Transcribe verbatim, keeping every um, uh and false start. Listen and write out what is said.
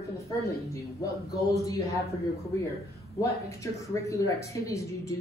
For the firm that you do? What goals do you have for your career? What extracurricular activities do you do?